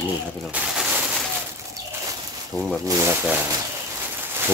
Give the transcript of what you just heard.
นี้ครับพี่น้อง ถุงแบบนี้แล้วก็